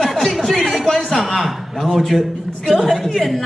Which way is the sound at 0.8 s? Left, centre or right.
Centre.